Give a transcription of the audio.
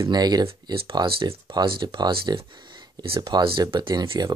Negative is positive, positive, positive is a positive, but then if you have a